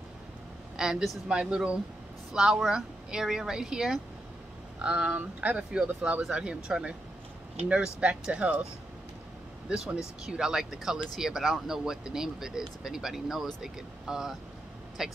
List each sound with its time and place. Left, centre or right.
0.7 s speech: centre
9.7 s speech: centre